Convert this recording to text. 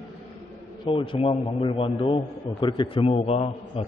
서울중앙박물관도 그렇게 규모가